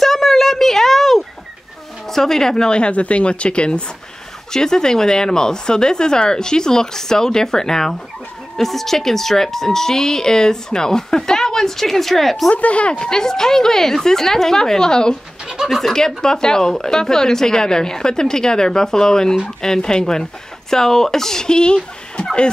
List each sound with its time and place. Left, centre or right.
0.0 s a sound: centre
2.0 s speech: centre
12.4 s speech: left
15.4 s bird: centre
15.7 s speech: centre